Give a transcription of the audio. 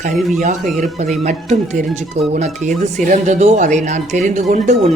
கருவியாக இருப்பதை மட்டும் தெரிஞ்சுக்கோ. உனக்கு எது சிறந்ததோ அதை நான் தெரிந்து கொண்டு உன்